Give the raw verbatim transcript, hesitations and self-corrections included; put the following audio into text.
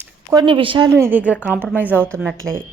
కొన్ని విషయాలు నీ దగ్గర కాంప్రమైజ్ అవుతున్నట్లే.